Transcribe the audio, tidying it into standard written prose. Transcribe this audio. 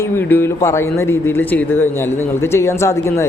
ഈ വീഡിയോയിൽ പറയുന്ന രീതിയിൽ ചെയ്ത് കഴിഞ്ഞാൽ നിങ്ങൾക്ക് ചെയ്യാൻ സാധിക്കുന്നതായിരിക്കും.